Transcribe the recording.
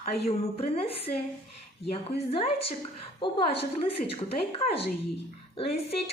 А йому принесе. Якось зайчик побачив лисичку та й каже їй: Лисичко,